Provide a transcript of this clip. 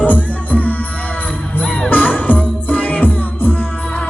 ปักธงชัยเมืองไท